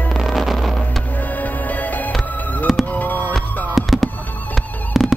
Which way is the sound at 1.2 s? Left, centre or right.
Left.